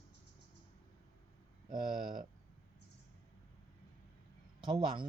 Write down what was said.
เขาหวัง